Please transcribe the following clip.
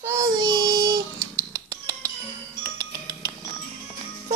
Rosie.